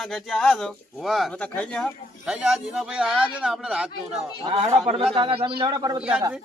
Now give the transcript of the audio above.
ગચે આયા છો. હોવે. હવે તો ખાઈ લે. ખાઈ લે, આ જીનાભાઈ આયા છે ને, આપણે રાત જોવડાવવા. હા, હેડો પરબત કાકા, જમી લો, હેડો પરબત કાકા.